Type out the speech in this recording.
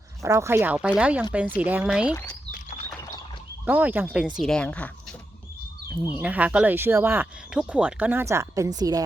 เราเขย่าไปแล้วยังเป็นสีแดงไหม ก็ยังเป็นสีแดงค่ะ นี่นะคะ ก็เลยเชื่อว่าทุกขวดก็น่าจะเป็นสีแดง